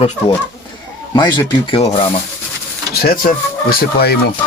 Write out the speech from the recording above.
Раствор. Майже пів кілограма. Все це висипаємо.